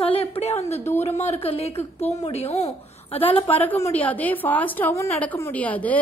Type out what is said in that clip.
எப்படி அந்த தூரமா இருக்க லேக்குக்கு போக முடியும்? அதால பறக்க முடியாதே, ஃபாஸ்டாவும் நடக்க முடியாது.